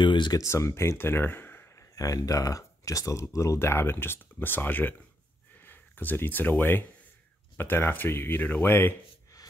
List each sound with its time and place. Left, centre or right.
0.5 s speech: left
1.8 s speech: left
3.5 s speech: left
8.6 s speech: left